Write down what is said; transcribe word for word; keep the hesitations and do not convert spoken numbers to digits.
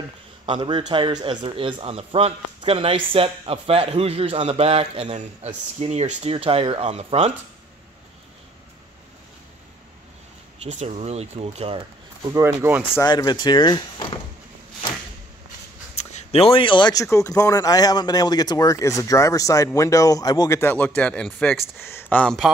On the rear tires as there is on the front. It's got a nice set of fat Hoosiers on the back and then a skinnier steer tire on the front. Just a really cool car. We'll go ahead and go inside of it here. The only electrical component I haven't been able to get to work is the driver's side window. I will get that looked at and fixed. Um, power.